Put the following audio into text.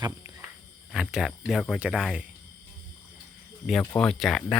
ครับ อาจจะเดี๋ยวก็จะได้